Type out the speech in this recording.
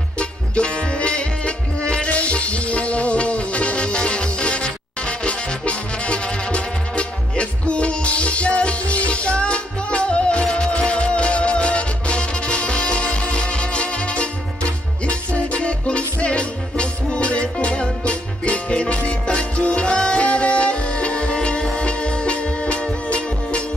Yo sé que en el cielo escuchas mi canto y sé que con celo nos cubre tu manto, Virgencita chula eres.